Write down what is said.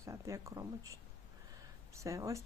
Взяти як кромочну. Все, ось.